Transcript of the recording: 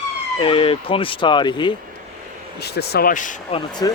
Konuş tarihi, işte savaş anıtı.